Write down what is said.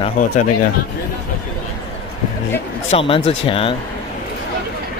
然后在那个上班之前。